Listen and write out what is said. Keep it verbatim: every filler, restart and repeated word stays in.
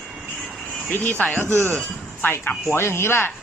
วิธีใส่ก็คือใส่กลับหัวอย่างนี้แหละ